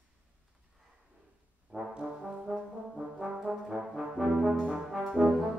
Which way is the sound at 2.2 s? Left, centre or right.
Centre.